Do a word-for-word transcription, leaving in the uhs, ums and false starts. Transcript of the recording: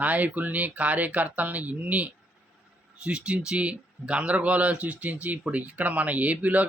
నాయకుల్ని, కార్యకర్తల్ని ఇన్ని సృష్టించి, గందరగోళాలు సృష్టించి, ఇప్పుడు ఇక్కడ మన ఏపీలో.